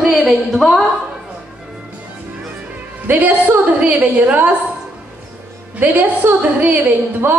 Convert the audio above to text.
Гривень 2, 900 гривень раз, 900 гривень 2.